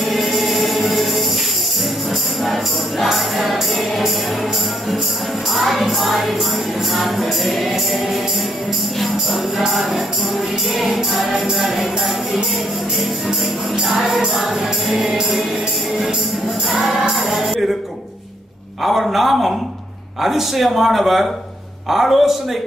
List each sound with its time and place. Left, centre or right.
0.1 s music: centre
2.4 s music: centre
5.6 s music: centre
9.7 s music: centre
13.8 s music: centre
15.0 s music: centre
17.3 s music: centre
18.9 s music: centre